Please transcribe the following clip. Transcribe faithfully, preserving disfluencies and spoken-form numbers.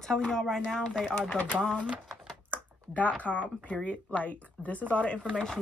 Telling y'all right now, they are the bomb dot com, period. Like, this is all the information.